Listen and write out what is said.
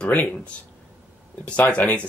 Brilliant. Besides, I need to